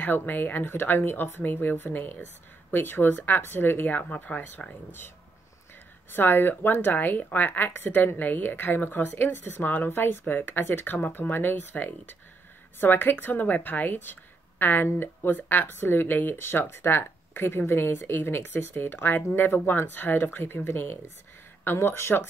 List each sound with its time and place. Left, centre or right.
0.0 s speech: left
6.1 s speech: left